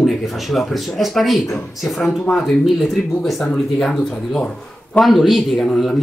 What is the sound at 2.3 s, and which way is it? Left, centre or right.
Speech, left.